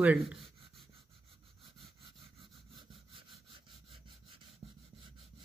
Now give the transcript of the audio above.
World.